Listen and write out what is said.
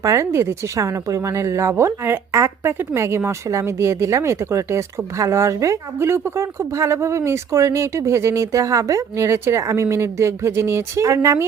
পারেন। দিয়ে দিচ্ছি সামান্য পরিমাণের লবণ আর এক প্যাকেট ম্যাগি মশলা আমি দিয়ে দিলাম, এতে করে টেস্ট খুব ভালো আসবে। সবগুলো উপকরণ খুব ভালোভাবে মিক্স করে নিয়ে একটু ভেজে নিতে হবে। নেড়ে চেড়ে আমি মিনিট দুয়েক ভেজে নিয়েছি। আর নামিয়ে